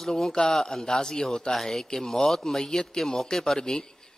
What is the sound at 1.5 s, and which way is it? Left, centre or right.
A man's voice, centre.